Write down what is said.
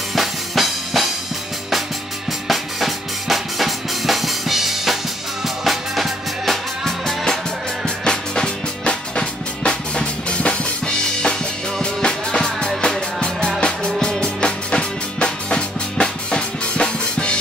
All the lies that I have heard, and all the lies that I have told.